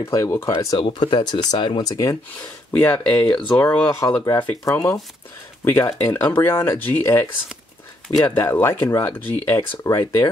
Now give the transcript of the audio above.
Playable card, so we'll put that to the side once again. We have a Zorua holographic promo. We got an Umbreon GX. We have that Lycanroc GX right there.